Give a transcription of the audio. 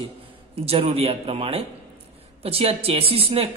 જરૂરિયાત પ્રમાણે. પછી આ ચેસિસને